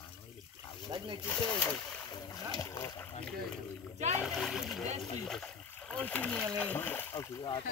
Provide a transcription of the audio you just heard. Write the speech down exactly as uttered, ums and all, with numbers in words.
দেখ না কিসে হয়েছে।